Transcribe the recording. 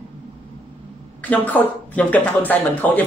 ខ្ញុំខូចខ្ញុំគិតថាហ៊ុនសែនមិនខូចទេ។